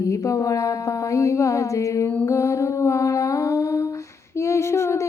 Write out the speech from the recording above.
पवळा पायी वाजे घुंगरुवाळा. यशोदे.